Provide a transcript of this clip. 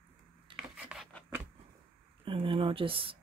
And then I'll just